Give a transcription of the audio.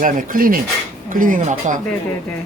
그다음에 클리닝. 클리닝은 아까 네네네.